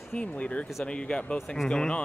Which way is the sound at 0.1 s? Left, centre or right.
Left.